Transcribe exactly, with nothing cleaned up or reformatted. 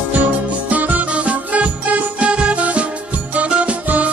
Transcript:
(no speech)